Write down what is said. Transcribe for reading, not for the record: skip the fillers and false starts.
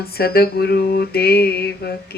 સદગુરુ દેવ.